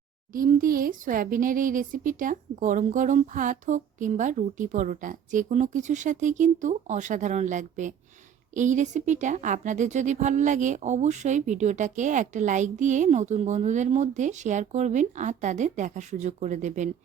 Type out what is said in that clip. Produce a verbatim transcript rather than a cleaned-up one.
ডিম দিয়ে সয়াবিনের এই রেসিপিটা গরম গরম ভাত হোক কিংবা রুটি পরোটা, যে কোনো কিছুর সাথেই কিন্তু অসাধারণ লাগবে। এই রেসিপিটা আপনাদের যদি ভালো লাগে অবশ্যই ভিডিওটাকে একটা লাইক দিয়ে নতুন বন্ধুদের মধ্যে শেয়ার করবেন আর তাদের দেখার সুযোগ করে দেবেন।